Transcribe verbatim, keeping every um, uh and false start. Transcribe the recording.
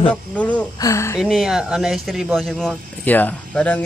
Dulu ini anak istri di bawah semua. Ya. Kadang.